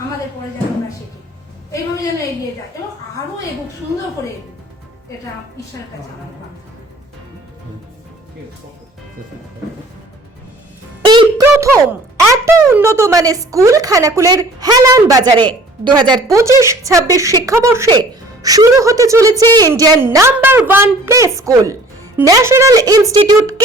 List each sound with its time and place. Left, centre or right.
11.0 s speech: centre